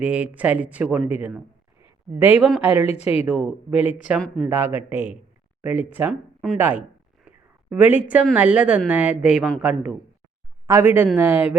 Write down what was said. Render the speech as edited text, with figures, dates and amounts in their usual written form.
ചലിച്ചുകൊണ്ടിരുന്നു. ദൈവം അരുളിച്ചെയ്തു, വെളിച്ചം ഉണ്ടാകട്ടെ. വെളിച്ചം ഉണ്ടായി. വെളിച്ചം നല്ലതെന്ന് ദൈവം കണ്ടു. അവിടുന്ന്.